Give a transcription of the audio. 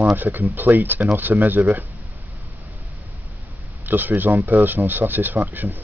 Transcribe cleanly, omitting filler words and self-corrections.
Life a complete and utter misery, just for his own personal satisfaction.